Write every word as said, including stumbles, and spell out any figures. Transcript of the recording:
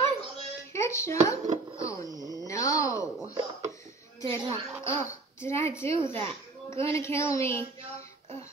Ketchup? Oh no. Did I, oh, did I do that? Gonna kill me. Ugh.